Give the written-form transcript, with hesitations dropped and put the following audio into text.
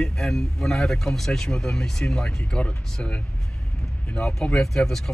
And when I had a conversation with him, he seemed like he got it. So, you know, I'll probably have to have this